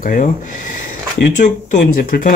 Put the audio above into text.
이쪽도 이제 불편.